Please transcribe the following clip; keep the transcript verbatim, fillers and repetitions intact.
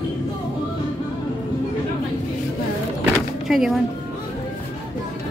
Try the other one.